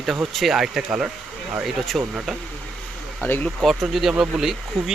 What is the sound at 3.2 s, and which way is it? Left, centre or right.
Speech, left.